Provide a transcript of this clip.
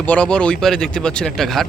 বরাবর ওই পারে দেখতে পাচ্ছেন একটা ঘাট।